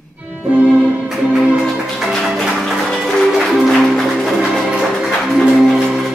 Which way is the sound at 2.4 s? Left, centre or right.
Centre.